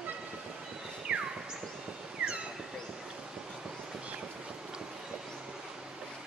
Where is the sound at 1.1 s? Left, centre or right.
Right.